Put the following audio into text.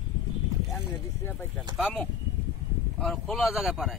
এমনি বিশ্রে পাইতাম। পামু আর খোলা জায়গায় পারায়।